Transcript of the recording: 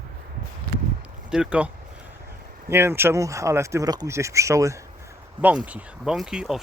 Tylko nie wiem czemu, ale w tym roku gdzieś pszczoły bąki. Bąki.